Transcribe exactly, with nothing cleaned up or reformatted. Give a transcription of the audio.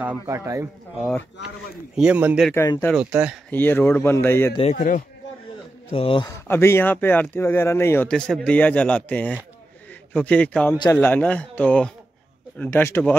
शाम का टाइम, और ये मंदिर का एंटर होता है। ये रोड बन रही है, देख रहे हो। तो अभी यहाँ पे आरती वगैरह नहीं होती, सिर्फ दिया जलाते हैं, क्योंकि काम चल रहा है ना, तो डस्ट बहुत।